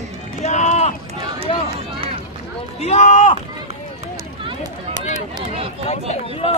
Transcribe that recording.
Via! Via!